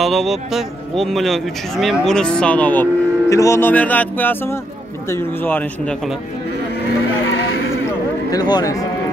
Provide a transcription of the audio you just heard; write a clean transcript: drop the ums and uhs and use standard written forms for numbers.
Savdo bo'libdi. 10 million 300 ming bunisi savdo bo'libdi. Telefon nomerini aytib qo'yasizmi? Bitta yurgizib yuboring shunday qilib. Telefoningiz.